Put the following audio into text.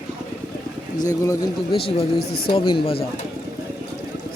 যেগুলো কিন্তু বেশিরভাগই হচ্ছে সয়াবিন ভাজা।